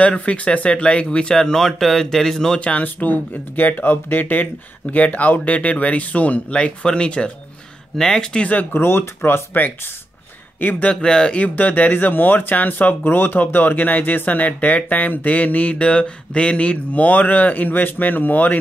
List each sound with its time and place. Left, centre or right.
0.0 s speech: left; by 2.6 s centre
2.8 s speech: left
4.9 s speech: left
8.5 s speech: left
8.8 s speech: left
10.9 s speech: centre
11.3 s speech: left